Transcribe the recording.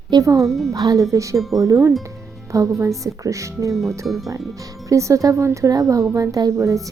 এবং ভালোবেসে বলুন ভগবান শ্রীকৃষ্ণের মধুর বাণী। প্রিয় শ্রোতা বন্ধুরা, ভগবান তাই বলেছে।